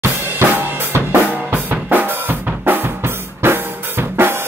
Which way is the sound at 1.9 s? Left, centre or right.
Right.